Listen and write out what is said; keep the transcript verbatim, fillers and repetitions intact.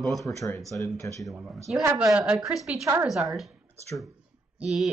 Both were trades. I didn't catch either one by myself. You have a, a crispy Charizard. It's true. Yeah.